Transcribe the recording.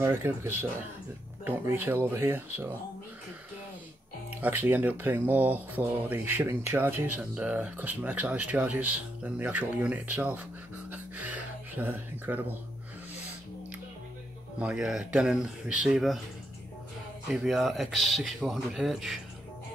America because they don't retail over here, so I actually ended up paying more for the shipping charges and custom excise charges than the actual unit itself. It's incredible. My Denon receiver, EVR X6400H.